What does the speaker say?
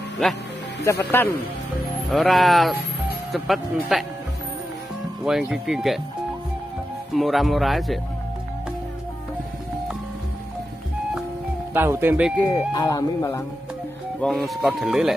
Lah, cepetan. Ora cepet entek. Wong iki gek murah-murah aja. Tahu tempe iki alami malah wong saka dhele lek.